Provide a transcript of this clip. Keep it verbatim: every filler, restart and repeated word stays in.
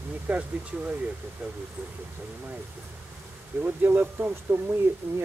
Не каждый человек это выдержит, понимаете? И вот дело в том, что мы не